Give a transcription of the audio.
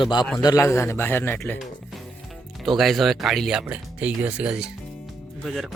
તો બાફ અંદર લાગે ને બહાર ને એટલે. તો ગાઈઝ, હવે કાઢી લઈએ આપણે. થઈ ગયું હશે ગાઈઝ.